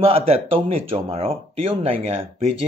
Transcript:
မအသက်3နှစ်ကျော်မှာတော့ တရုတ်နိုင်ငံဘေကျင်း။